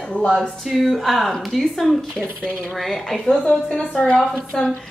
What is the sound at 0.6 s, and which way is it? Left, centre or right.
A woman's voice, centre.